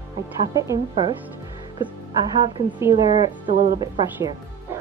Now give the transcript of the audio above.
I tap it in first because I have concealer still a little bit fresh here.